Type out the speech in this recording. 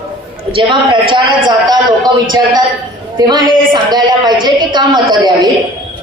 जेव्हा प्रचारात जाता, लोक विचारतात, तेव्हा हे सांगायला पाहिजे की का मतं द्यावी.